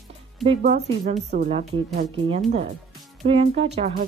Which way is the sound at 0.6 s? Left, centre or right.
Right.